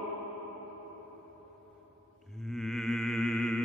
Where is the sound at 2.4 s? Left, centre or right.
Centre.